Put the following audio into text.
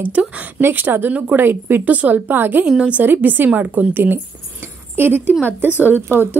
ಆಯಿತು. ನೆಕ್ಸ್ಟ್ ಅದನ್ನು ಕೂಡ ಇಟ್ಬಿಟ್ಟು ಸ್ವಲ್ಪ ಹಾಗೆ ಇನ್ನೊಂದು ಸರಿ ಬಿಸಿ ಮಾಡ್ಕೊತೀನಿ. ಈ ರೀತಿ ಮತ್ತೆ ಸ್ವಲ್ಪ ಹೊತ್ತು.